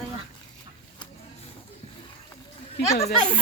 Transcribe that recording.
কি করে?